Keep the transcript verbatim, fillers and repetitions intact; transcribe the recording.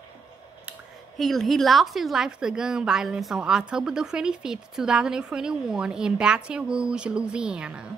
He, he lost his life to gun violence on October the twenty-fifth, two thousand twenty-one in Baton Rouge, Louisiana.